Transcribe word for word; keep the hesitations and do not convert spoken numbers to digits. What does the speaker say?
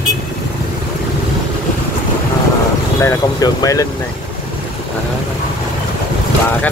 À, đây là công trường Mê Linh này. À, và khách.